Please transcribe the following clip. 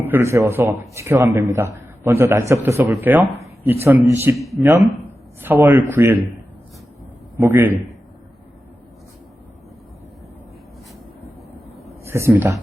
목표를 세워서 지켜가면 됩니다. 먼저 날짜부터 써볼게요. 2020년 4월 9일 목요일 셋습니다.